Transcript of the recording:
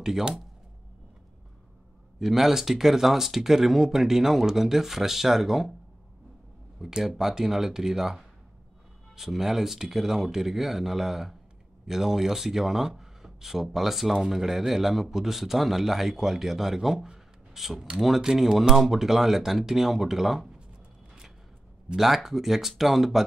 ஒட்டிக்கும். இது மேலே ஸ்டிக்கர் தான். ஸ்டிக்கர் ரிமூவ் பண்ணிட்டீங்கன்னா உங்களுக்கு வந்து ஃப்ரெஷ்ஷாக இருக்கும். ஓகே, பார்த்தீங்கனாலே தெரியுதா? ஸோ மேலே ஸ்டிக்கர் தான் ஒட்டியிருக்கு, அதனால் எதுவும் யோசிக்க வேணாம். ஸோ பழசுலாம் ஒன்றும் கிடையாது, எல்லாமே புதுசு தான், நல்ல ஹை குவாலிட்டியாக தான் இருக்கும். ஸோ மூணுத்தையும் நீங்கள் ஒன்றாவும் போட்டுக்கலாம், இல்லை தனித்தனியாகவும் போட்டுக்கலாம். பிளாக் எக்ஸ்ட்ரா வந்து.